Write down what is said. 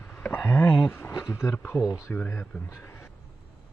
Alright, let's give that a pull, see what happens.